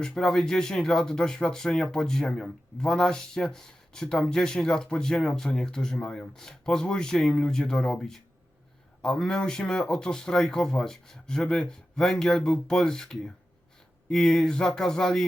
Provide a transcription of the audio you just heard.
Już prawie 10 lat doświadczenia pod ziemią. 12 czy tam 10 lat pod ziemią, co niektórzy mają. Pozwólcie im, ludzie, dorobić. A my musimy o to strajkować, żeby węgiel był polski. I zakazali.